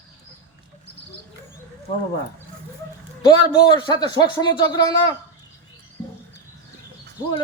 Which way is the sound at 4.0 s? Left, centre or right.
Centre.